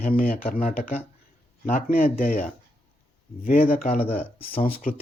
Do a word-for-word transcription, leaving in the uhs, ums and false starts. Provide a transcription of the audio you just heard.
ಹೆಮ್ಮೆಯ ಕರ್ನಾಟಕ. ನಾಲ್ಕನೇ ಅಧ್ಯಾಯ ವೇದ ಕಾಲದ ಸಂಸ್ಕೃತಿ.